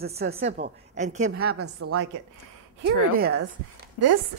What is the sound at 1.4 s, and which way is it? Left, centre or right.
A woman's voice, right.